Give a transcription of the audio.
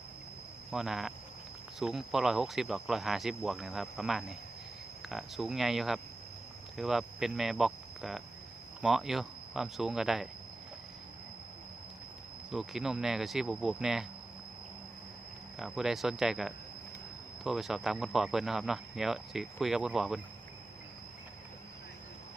บ่น่า สูงพอ160ดอก150บวกเนี่ยครับ ประมาณนี้ ก็สูงใหญ่อยู่ครับ ถือว่าเป็นแม่บอกก็ เหมาะอยู่ความสูงก็ได้ ลูกขี้นมแน่ก็ชีบวบๆแน่ ก็ผู้ใดสนใจก็ โทรไปสอบถามคุณพ่อเพิ่นนะครับเนาะเดี๋ยวสิคุยกับคุณพ่อเพิ่น